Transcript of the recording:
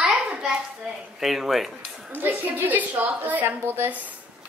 I have the best thing. Aiden, wait. Wait, could you just assemble this?